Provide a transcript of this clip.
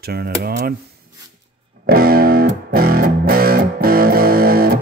Turn it on.